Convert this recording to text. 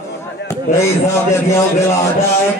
رئیس صاحب جپھیاں فی الحال۔